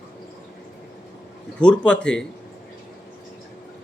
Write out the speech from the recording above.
ঘুরপথে।